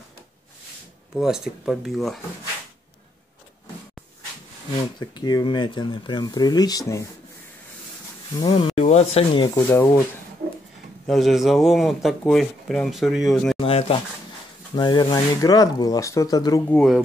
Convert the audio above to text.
Пластик побило. Вот такие вмятины прям приличные. Но деваться некуда. Вот. Даже залом вот такой прям серьезный. На это, наверное, не град был, а что-то другое.